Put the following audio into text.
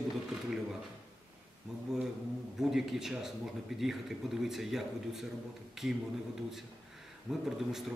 Будуть контролювати. Ми в будь-який час можна під'їхати, подивитися, як ведуться роботи, ким вони ведуться. Ми продемонстрували.